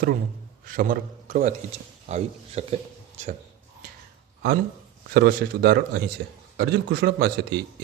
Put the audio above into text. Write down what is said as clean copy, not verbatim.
શત્રુનું શમન કરવાથી જ આવી શકે છે. આનું સર્વશ્રેષ્ઠ ઉદાહરણ અહીં છે. અર્જુન કૃષ્ણ પાસેથી.